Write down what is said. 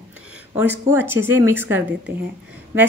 और इसको अच्छे से मिक्स कर देते हैं।